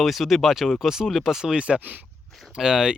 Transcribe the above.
Сюди, бачили, косулі паслися.